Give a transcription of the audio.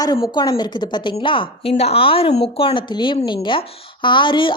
6 முக்கோணம் இருக்குது பார்த்தீங்களா? இந்த 6 முக்கோணத்துலேயும் நீங்கள் 6